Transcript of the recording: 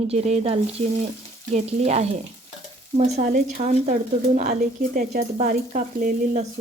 जिरे, दालचिनी घेतली आहे. मसाले छान तडतडून आले की त्याच्यात बारीक कापलेली लसूण.